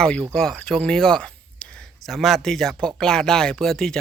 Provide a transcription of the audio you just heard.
าวอยู่ก็ช่วงนี้ก็ สามารถที่จะเพาะกล้าได้เพื่อที่จะ